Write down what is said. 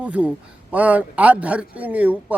છું, પણ આ ધરતીની ઉપર.